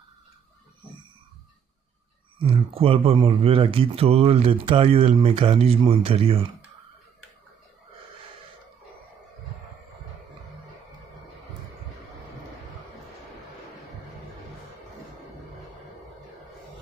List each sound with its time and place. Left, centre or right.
2.4 s speech: right